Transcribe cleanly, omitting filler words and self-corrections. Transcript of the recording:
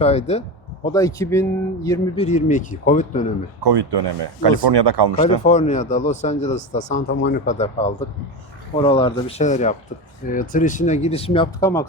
Aydı. O da 2021-22 Covid dönemi. Covid dönemi. Kaliforniya'da kalmıştı. Kaliforniya'da, Los Angeles'ta, Santa Monica'da kaldık. Oralarda bir şeyler yaptık. Tır işine girişim yaptık ama